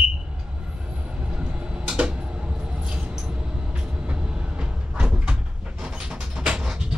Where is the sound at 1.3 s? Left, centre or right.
Centre.